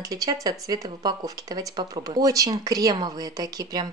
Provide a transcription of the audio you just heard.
Отличаться от цвета в упаковке. Давайте попробуем. Очень кремовые такие, прям.